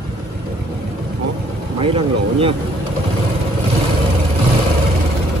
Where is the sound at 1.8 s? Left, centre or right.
Centre.